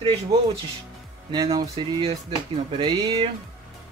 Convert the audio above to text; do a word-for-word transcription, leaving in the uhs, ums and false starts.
três volts, né? Não, seria esse daqui não, peraí.